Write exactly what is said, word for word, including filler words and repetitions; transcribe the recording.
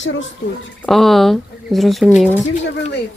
Ще ростуть. А, зрозуміло. Ці вже великі.